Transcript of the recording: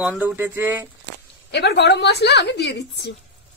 গন্ধ উঠেছে। এবার গরম মশলা আমি দিয়ে দিচ্ছি।